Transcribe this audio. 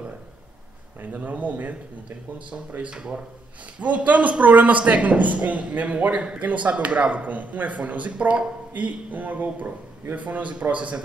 Velho. Ainda não é o momento, não tem condição pra isso agora. Voltamos, problemas técnicos com memória. Pra quem não sabe, eu gravo com um iPhone 11 Pro e uma GoPro. E o iPhone 11 Pro 60